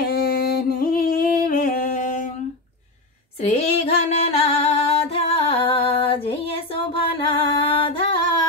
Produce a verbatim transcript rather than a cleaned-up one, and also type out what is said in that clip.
నీవే. శ్రీ గణనాథ జయ శుభనాథ.